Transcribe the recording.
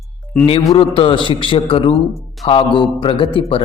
ನಿವೃತ್ತ ಶಿಕ್ಷಕರು ಹಾಗೂ ಪ್ರಗತಿಪರ.